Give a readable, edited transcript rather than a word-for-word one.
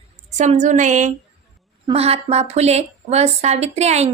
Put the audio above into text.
समजू नये. महात्मा फुले व सावित्रीआई.